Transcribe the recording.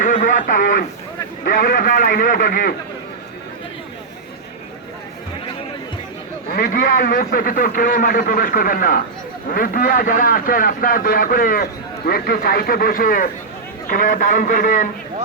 কেউ বওয়াত থাকইন, দয়া করি আপনারা লাইনে যাউক্কা। মিডিয়ার লোক ব্যতীত কেউ মাঠে প্রবেশ করবেন না। মিডিয়া যারা আছেন, আপনারা দয়া করে একটু সাইডে বসে ক্যামেরা ধারণ করবেন।